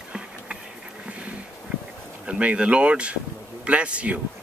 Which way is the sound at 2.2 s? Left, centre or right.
Centre.